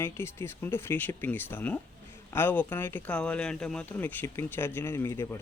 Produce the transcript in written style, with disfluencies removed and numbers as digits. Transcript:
Nighties తీసుకుంటే free shipping ఇస్తాము. ఆ ఒక నైటీ కావాలి అంటే మాత్రం మీకు షిప్పింగ్ ఛార్జ్ అనేది మీదే పడుతుంది.